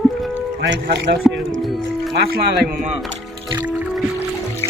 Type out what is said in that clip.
পানি হাত দাও, সেরকম মাছ মারা লাগবে মা।